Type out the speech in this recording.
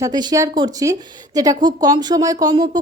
সাথে শেয়ার করছি, যেটা খুব কম সময় কম।